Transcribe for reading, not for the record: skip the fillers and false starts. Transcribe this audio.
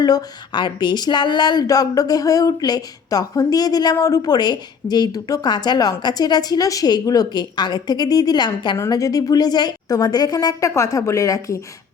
আর বেশ লাল লাল ডগডগে হয়ে উঠলে তখন দিয়ে দিলাম ওর উপরে যেই দুটো কাঁচা লঙ্কা চেরা ছিল সেইগুলোকে আগের থেকে দিয়ে দিলাম, কেননা যদি ভুলে যাই। তোমাদের এখানে একটা কথা বলে রাখি।